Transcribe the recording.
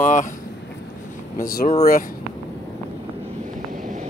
Missouri.